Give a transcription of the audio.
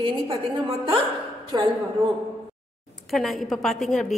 எண்ணி பார்த்தீங்கன்னா மொத்தம் 12 வரும். கண்ணா இப்போ பார்த்தீங்க.